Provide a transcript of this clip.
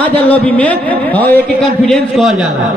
आ जा लॉबी में और एक कॉन्फिडेंस कहल जाला।